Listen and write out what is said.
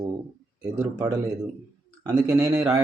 ఎదురు పడలేదు. అందుకే నేనే.